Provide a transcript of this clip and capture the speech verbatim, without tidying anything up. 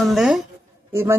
ఉంది. ఇది.